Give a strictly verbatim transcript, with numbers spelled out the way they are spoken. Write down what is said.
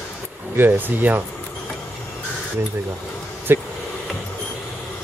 这个也是一样，这边这个，这。